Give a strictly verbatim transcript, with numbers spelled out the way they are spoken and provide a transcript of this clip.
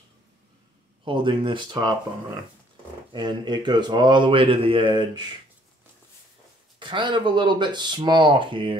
holding this top on, and it goes all the way to the edge. Kind of a little bit small here.